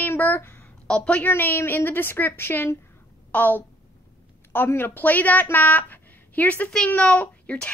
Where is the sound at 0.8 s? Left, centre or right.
Centre.